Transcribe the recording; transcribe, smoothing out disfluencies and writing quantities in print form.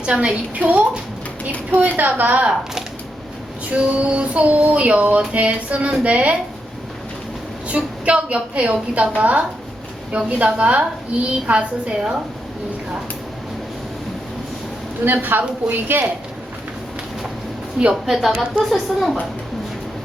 있잖아요. 이 표에다가 주소여대 쓰는데 주격 옆에 여기다가 이가 쓰세요. 이가. 눈에 바로 보이게 이 옆에다가 뜻을 쓰는 거예요.